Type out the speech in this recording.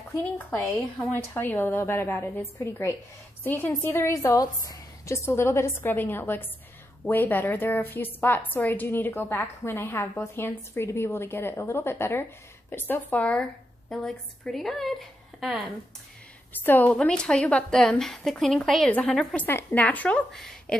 Cleaning clay, I want to tell you a little bit about it. It's pretty great. So you can see the results, just a little bit of scrubbing and it looks way better. There are a few spots where I do need to go back when I have both hands free to be able to get it a little bit better, but so far it looks pretty good. So let me tell you about the cleaning clay. It is 100% natural. It